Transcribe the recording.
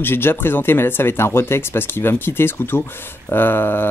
J'ai déjà présenté, mais là ça va être un Rotex parce qu'il va me quitter ce couteau.